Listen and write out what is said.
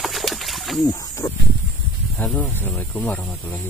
Halo, assalamualaikum warahmatullahi.